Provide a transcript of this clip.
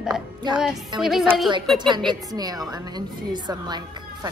But yeah. And we just have to like pretend it's new and infuse some like fun.